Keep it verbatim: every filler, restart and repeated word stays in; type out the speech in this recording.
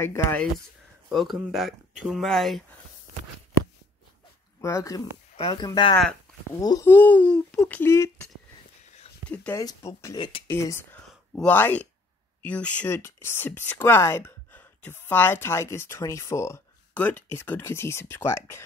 Hi guys, welcome back to my welcome welcome back. Woohoo, booklet. Today's booklet is why you should subscribe to Fire Tigers twenty-four. Good, it's good because he subscribed.